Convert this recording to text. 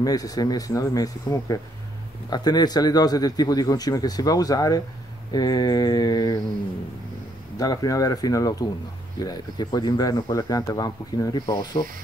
Mese, 6 mesi, 9 mesi, comunque attenersi alle dosi del tipo di concime che si va a usare dalla primavera fino all'autunno, direi, perché poi d'inverno poi la pianta va un pochino in riposo.